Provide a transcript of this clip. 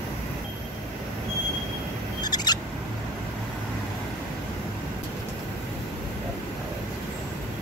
(no speech)